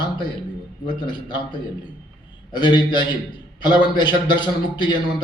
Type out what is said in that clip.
ಎಲ್ಲಿ? ಇವತ್ತಿನ ಸಿದ್ಧಾಂತ ಎಲ್ಲಿ? ಅದೇ ರೀತಿಯಾಗಿ ಫಲವಂದೇ ಷಡ್ದರ್ಶನ ಮುಕ್ತಿಗೆ ಎನ್ನುವಂಥ.